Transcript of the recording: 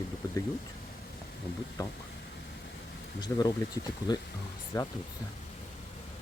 Подають? Мабуть, так. Можливо, роблять тільки коли свято це.